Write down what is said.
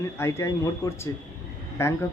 ITI মোড় করছে Bangkok.